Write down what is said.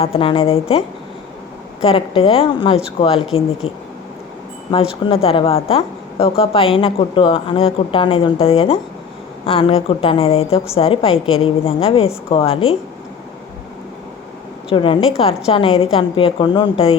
అనేది అయితే కరెక్ట్గా మలుచుకోవాలి. కిందికి మలుచుకున్న తర్వాత ఒక పైన కుట్టు అనగ కుట్ట అనేది ఉంటుంది కదా, ఆ అనగ కుట్ట అనేది అయితే ఒకసారి పైకి వెళ్ళి ఈ విధంగా వేసుకోవాలి. చూడండి, ఖర్చు అనేది కనిపించకుండా ఉంటుంది.